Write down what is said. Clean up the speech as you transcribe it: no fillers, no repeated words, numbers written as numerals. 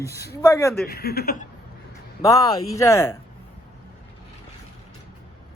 씨발년들. 나 이제.